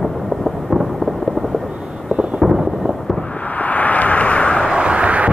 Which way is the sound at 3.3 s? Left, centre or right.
Left.